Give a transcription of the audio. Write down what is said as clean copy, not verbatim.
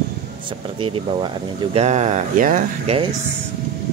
Seperti di bawaannya juga ya guys.